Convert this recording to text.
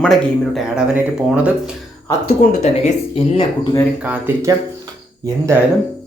നമ്മുടെ ഗെയിമിലോട്ട് ആഡ് ആവാനായിട്ട് പോണത്. അതുകൊണ്ട് തന്നെ ഗൈസ് എല്ലാ കൂട്ടുകാരും കാത്തിരിക്കാം. എന്തായാലും.